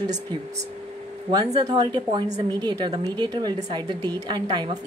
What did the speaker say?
Disputes. Once the authority appoints the mediator, the mediator will decide the date and time of